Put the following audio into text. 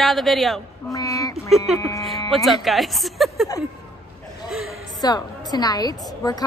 Out of the video. What's up, guys? So tonight we're